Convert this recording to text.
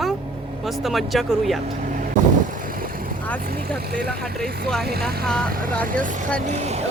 मस्त मज्जा करूयात. आज मी घातलेला हा ड्रेस जो आहे ना, हा राजस्थानी.